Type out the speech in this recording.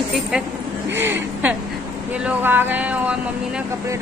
ये लोग आ गए हैं और मम्मी ने कपड़े।